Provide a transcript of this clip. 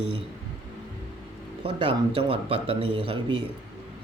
พ่อดำจังหวัดปัตตานีครับพี่